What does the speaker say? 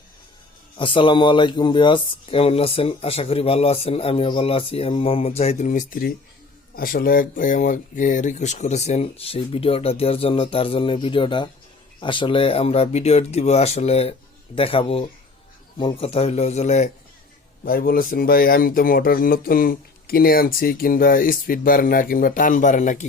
আসসালামু আলাইকুম বিয়াস, কেমন আছেন? আশা করি ভালো আছেন। আমিও ভালো আছি। আমি মোহাম্মদ জাহিদুল মিস্ত্রি। আসলে এক ভাই আমাকে রিকোয়েস্ট করেছেন সেই ভিডিওটা দেওয়ার জন্য, তার জন্য ভিডিওটা আসলে আমরা ভিডিও দিব, আসলে দেখাবো। মূল কথা হইলো যে ভাই বলেছেন, ভাই আমি তো মোটর নতুন কিনে আনছি, কিংবা স্পিড বাড়ে না কিংবা টান বাড়ে না, কি।